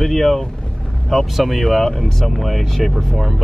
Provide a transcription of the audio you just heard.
Video helped some of you out in some way, shape, or form.